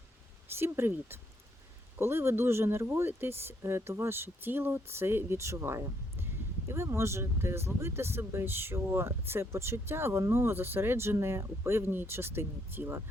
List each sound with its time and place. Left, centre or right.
0.5 s speech: right